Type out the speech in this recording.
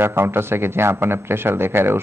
Counters છે કે જ્યાં આપણને પ્રેશર દેખાઈ રહ્યું.